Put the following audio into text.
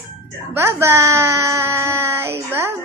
Bye-bye. Bye.